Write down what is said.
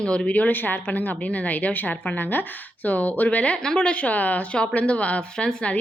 நீங்கள் ஒரு வீடியோவில் ஷேர் பண்ணுங்க அப்படின்னு அந்த ஐடியாவை ஷேர் பண்ணாங்க. ஸோ ஒருவேளை நம்மளோட ஷாப்லேருந்து ஃப்ரெண்ட்ஸ் நிறைய.